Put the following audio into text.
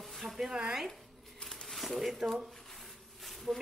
Copyright. So, ito.